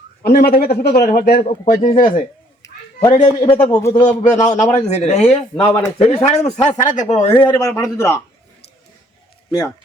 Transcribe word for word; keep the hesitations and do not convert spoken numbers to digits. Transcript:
আপনি মাথা ব্যথা সুতা ধরেন, কয় জিনিস আছে ঘরে এ ব্যথা না বানাইতেছে এটা। দেখি না বানাইছে। এই সারা সারা দেখবো, এই আরে বানাতে তোরা মিয়া।